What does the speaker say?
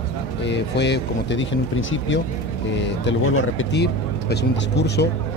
Fue, como te dije en un principio, te lo vuelvo a repetir, pues un discurso.